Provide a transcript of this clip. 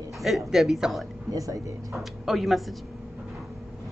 Debbie saw it. Yes, I did. Oh, you messaged.